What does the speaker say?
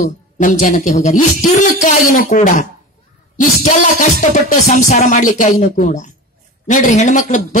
ನಮ್ ಜನತೆ ಹೋಗ್ಯಾರ. ಇಷ್ಟಿರ್ಲಿಕ್ಕಾಗಿನೂ ಕೂಡ, ಇಷ್ಟೆಲ್ಲ ಕಷ್ಟಪಟ್ಟು ಸಂಸಾರ ಮಾಡ್ಲಿಕ್ಕಾಗಿನೂ ಕೂಡ ನೋಡ್ರಿ ಹೆಣ್ಮಕ್ಳು.